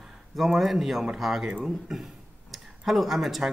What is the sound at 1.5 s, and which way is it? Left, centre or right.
Speech, centre.